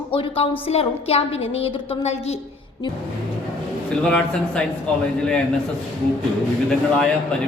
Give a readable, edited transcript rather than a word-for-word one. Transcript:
ഒരു കൗൺസിലറും ക്യാമ്പിന് നേതൃത്വം നൽകി. Silver arts and science കോളേജിലെ NSS group വിവിധങ്ങളായ